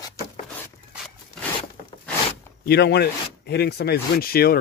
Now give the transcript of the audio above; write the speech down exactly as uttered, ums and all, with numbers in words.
You don't want it hitting somebody's windshield.